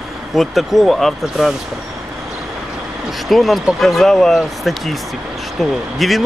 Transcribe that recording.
Вот такого автотранспорта. Что нам показала статистика? Что